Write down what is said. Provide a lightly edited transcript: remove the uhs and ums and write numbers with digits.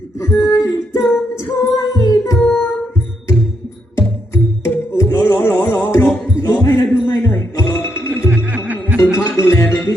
ท่านจงช่วยน้อง รอรอรอรอรอรอ ดูไม่หน่อยดูไม่หน่อย รอรอ คุณพระดูแลเป็นพิ